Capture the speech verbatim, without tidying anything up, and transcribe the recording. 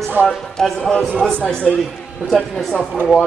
Smart, as opposed to this nice lady protecting herself from the water.